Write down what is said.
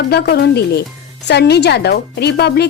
करून दिले. सन्नी जाधव, रिपब्लिक.